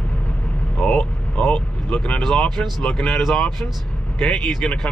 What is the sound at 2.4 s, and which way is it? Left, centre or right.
Speech, centre.